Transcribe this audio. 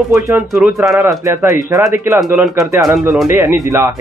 उपोषण सुरूच राहणार असल्याचा इशारा देखील आंदोलनकर्ते आनंद लोंढे यांनी दिला आहे.